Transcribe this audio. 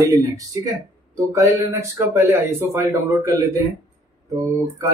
Linux, ठीक है। तो काली लिनक्स का पहले ISO file download कर लेते हैं। तो।